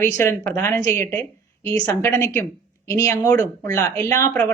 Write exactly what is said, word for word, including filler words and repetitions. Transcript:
ഈശ്വരൻ പ്രദാനം ചെയ്യട്ടെ. ഈ സംഘടനയ്ക്കും ഇനി അങ്ങോട്ടും ഉള്ള എല്ലാ പ്രവർ.